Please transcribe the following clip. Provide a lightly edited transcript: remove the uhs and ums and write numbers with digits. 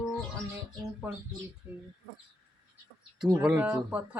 અને ઊંઘ પણ પૂરી થઈ ગઈ. તું ભલે. પથા.